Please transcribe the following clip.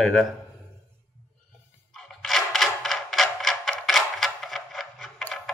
Này ra.